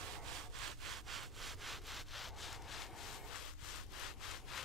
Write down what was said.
(no speech)